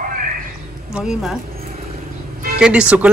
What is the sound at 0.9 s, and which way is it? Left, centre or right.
Speech, centre.